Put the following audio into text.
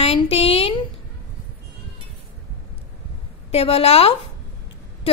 19 table of.